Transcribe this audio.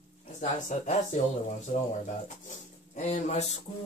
That's the older one, so don't worry about it. And my school.